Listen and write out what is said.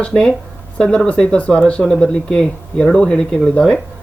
ಪ್ರಶ್ನೆ, ಸಂದರ್ಭ ಸಹಿತ ಸ್ವಾರಸ್ಯವನ್ನು ಬರಲಿಕ್ಕೆ ಎರಡೂ ಹೇಳಿಕೆಗಳಿದ್ದಾವೆ.